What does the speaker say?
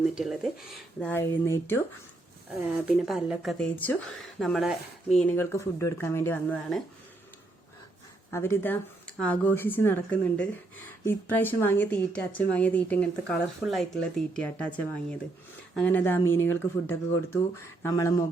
വന്നിട്ടുള്ളത്. ഇതാ എഴുന്നേറ്റു, പിന്നെ പല്ലൊക്കെ തേച്ചു, നമ്മുടെ മീനുകൾക്ക് ഫുഡ് കൊടുക്കാൻ വേണ്ടി വന്നതാണ്. അവരിതാ ആഘോഷിച്ച് നടക്കുന്നുണ്ട്. ഇപ്രാവശ്യം വാങ്ങിയ തീറ്റ, അച്ഛൻ വാങ്ങിയ തീറ്റ ഇങ്ങനത്തെ കളർഫുള്ളായിട്ടുള്ള തീറ്റയാട്ടോ അച്ഛൻ വാങ്ങിയത്. അങ്ങനെ അതാ മീനുകൾക്ക് ഫുഡൊക്കെ കൊടുത്തു. നമ്മളെ.